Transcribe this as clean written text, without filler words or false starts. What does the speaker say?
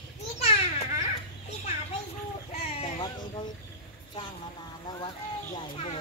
พี่จ๋า พี่จ๋าไปดู แต่วัดนี้เขา สร้างมานานแล้ววัดใหญ่โบสถ์